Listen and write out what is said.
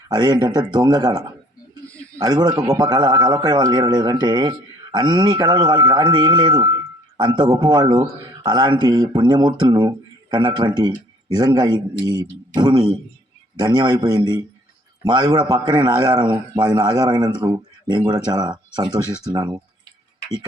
అదేంటంటే దొంగ కళ. అది కూడా ఒక గొప్ప కళ. ఆ కళ ఒక్కడే వాళ్ళు లేరు లేదంటే అన్ని కళలు వాళ్ళకి రానిది ఏమీ లేదు. అంత గొప్పవాళ్ళు. అలాంటి పుణ్యమూర్తులను కన్నటువంటి నిజంగా ఈ భూమి ధన్యమైపోయింది. మాది కూడా పక్కనే నాగారం. మాది నాగారం అయినందుకు నేను కూడా చాలా సంతోషిస్తున్నాను. ఇక్కడ.